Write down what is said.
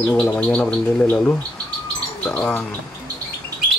Por la mañana a prenderle la luz. Estaban.